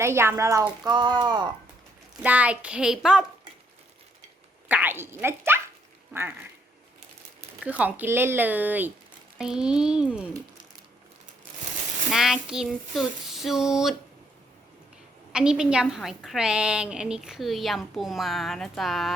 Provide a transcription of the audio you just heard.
ได้ยำแล้วเราก็ได้เคบับ ไก่นะจ๊ะ มา คือของกินเล่นเลย นี่ น่ากินสุดๆ อันนี้เป็นยำหอยแครง อันนี้คือยำปูมานะจ๊ะ